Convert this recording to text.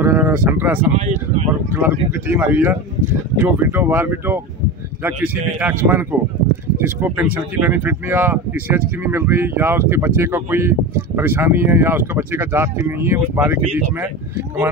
और centre SM और क्लर्कों की टीम आई हुई है, जो विडो, वार विडो या किसी भी एक्समैन को जिसको पेंशन की बेनिफिट नहीं या ECH की नहीं मिल रही या उसके बच्चे का कोई परेशानी है या उसके बच्चे का जॉब की नहीं है, उस बारे के बीच में।